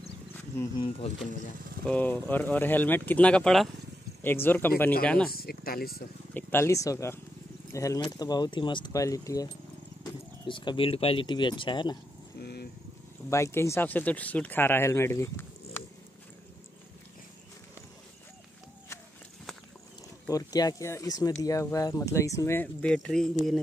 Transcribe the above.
भोलतन बाजार। ओ, और हेलमेट कितना का पड़ा? एक्सोर कंपनी का है ना? 4100। 4100 का। हेलमेट तो बहुत ही मस्त क्वालिटी है, उसका बिल्ड क्वालिटी भी अच्छा है ना। बाइक के हिसाब से तो सूट खा रहा है हेलमेट भी। और क्या क्या इसमें दिया हुआ है, मतलब इसमें बैटरी इंजन।